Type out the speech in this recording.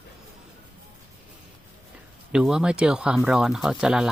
ดูว่าเมื่อเจอความร้อนเขาจะละล